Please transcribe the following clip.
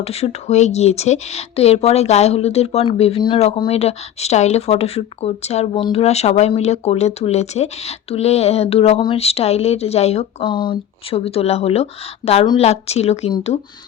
Photoshoot হয়ে গিয়েছে। তো এরপরে গায়ে হলুদের পর বিভিন্ন রকমের স্টাইলে ফটোশ্যুট করছে, আর বন্ধুরা সবাই মিলে কোলে তুলেছে, তুলে দু রকমের স্টাইলের যাই হোক ছবি তোলা হলো, দারুণ লাগছিল কিন্তু।